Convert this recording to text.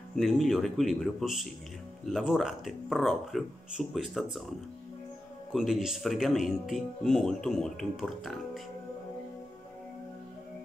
Nel migliore equilibrio possibile. Lavorate proprio su questa zona con degli sfregamenti molto molto importanti.